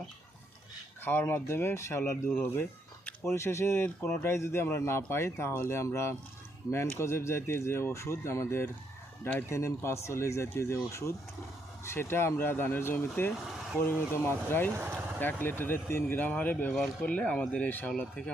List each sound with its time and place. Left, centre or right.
1.0 s speech: left
3.2 s speech: left
11.9 s speech: left
17.9 s speech: centre